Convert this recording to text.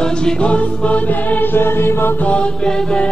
Dođi, Gospode, želimo kod Tebe.